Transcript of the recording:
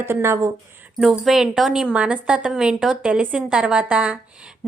నువ్వేంటో నీ మనస్తత్వం ఏంటో తెలిసిన తర్వాత.